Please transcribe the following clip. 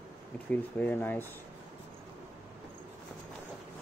It feels very nice.